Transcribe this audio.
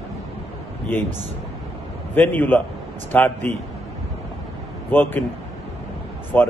AIIMS. When you start the work in for